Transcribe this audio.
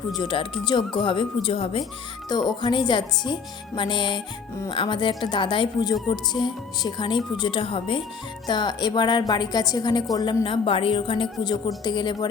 পুজোটা আর কি, যজ্ঞ হবে, পুজো হবে। তো ওখানেই যাচ্ছি, মানে আমাদের একটা দাদাই পুজো করছে, সেখানেই পুজোটা হবে। তা এবার আর বাড়ির কাছে এখানে করলাম না, বাড়ির ওখানে পুজো করতে গেলে পরে।